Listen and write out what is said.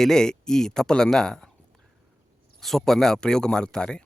ಮೇಲೆ ಈ ತಪ್ಪಲನ್ನು, ಸೊಪ್ಪನ್ನು ಪ್ರಯೋಗ ಮಾಡುತ್ತಾರೆ.